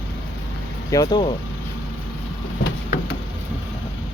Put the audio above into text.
เกียร์ออโต้